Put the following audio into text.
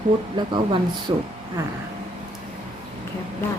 พุธแล้วก็วันศุกร์ แคปได้